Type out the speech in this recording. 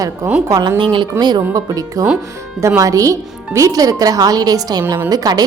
இருக்கும். குழந்தைங்களுக்குமே ரொம்ப பிடிக்கும். இந்த மாதிரி வீட்டில் இருக்கிற ஹாலிடேஸ் டைமில் வந்து கடையில்.